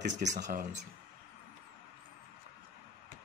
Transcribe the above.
Tez kelsin xayolimizga.